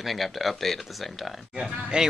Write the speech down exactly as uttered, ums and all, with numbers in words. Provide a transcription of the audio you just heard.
I think I have to update at the same time. Yeah. Anyway.